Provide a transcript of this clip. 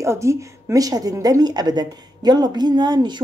دي مش هتندمي ابدا. يلا بينا نشوف.